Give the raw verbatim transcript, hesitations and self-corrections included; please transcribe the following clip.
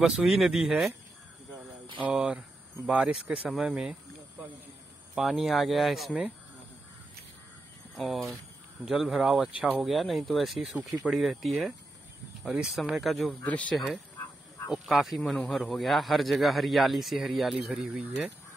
बसुही नदी है और बारिश के समय में पानी आ गया है इसमें और जल भराव अच्छा हो गया, नहीं तो ऐसी सूखी पड़ी रहती है। और इस समय का जो दृश्य है वो काफी मनोहर हो गया, हर जगह हरियाली से हरियाली भरी हुई है।